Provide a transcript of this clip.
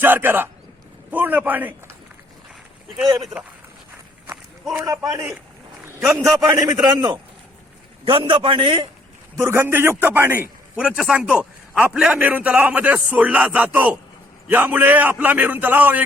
विचार करा, पूर्ण पाणी इकडे ये मित्रा, पूर्ण पाणी, गंध पाणी मित्रांनो, गंध पाणी, दुर्गंधीयुक्त पाणी, पुनश्च सांगतो, आपल्या मेरून तलावामध्ये सोडला जातो. यामुळे आपला मेरून तलाव.